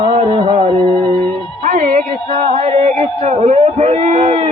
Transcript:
Hare Hare. Hare Krishna Hare Krishna.